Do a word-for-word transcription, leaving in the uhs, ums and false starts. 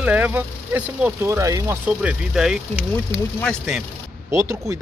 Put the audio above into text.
Leva esse motor aí uma sobrevida aí com muito, muito mais tempo. Outro cuidado.